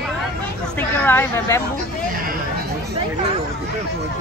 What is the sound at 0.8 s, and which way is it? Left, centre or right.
Speech, centre.